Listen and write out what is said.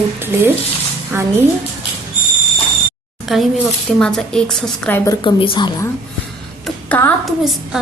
उठले आणि सकाळी मी बघते माझा एक सबस्क्रायबर कमी झाला. तर का तुम्ही?